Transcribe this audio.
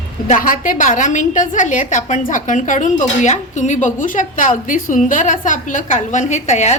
10 ते 12 मिनिटं झाली आहेत, आपण झाकण काढून बघूया. तुम्ही बघू शकता, अगदी सुंदर असं आपलं कालवण हे तयार.